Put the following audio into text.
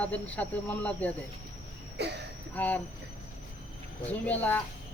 তাদের সাথে মামলা দিয়ে দেয়। আর জমিওয়ালা।